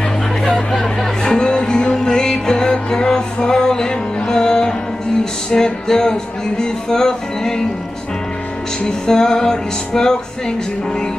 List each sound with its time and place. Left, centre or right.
1.2 s music: centre
8.8 s music: centre